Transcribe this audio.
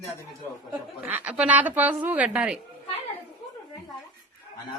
आता मित्र. पण आता पाऊस उघडणार आहे. आणि.